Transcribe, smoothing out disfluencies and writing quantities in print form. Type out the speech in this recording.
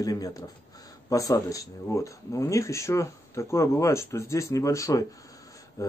Миллиметров. Посадочные. Вот. Но у них еще такое бывает, что здесь небольшой.